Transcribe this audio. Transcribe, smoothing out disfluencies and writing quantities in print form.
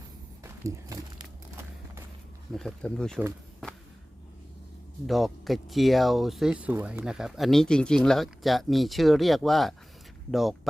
นี่ครับ นะครับท่านผู้ชม ดอกกระเจียวสวยๆนะครับ อันนี้จริงๆแล้วจะมีชื่อเรียกว่า ดอก